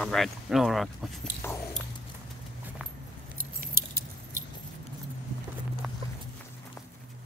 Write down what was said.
Right.